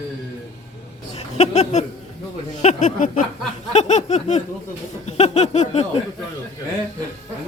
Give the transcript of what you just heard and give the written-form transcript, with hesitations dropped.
협을 생각하면 옛날에 돈 없어서 못 예?